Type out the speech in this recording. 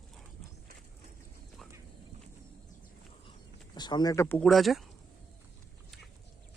সামনে একটা পুকুর আছে।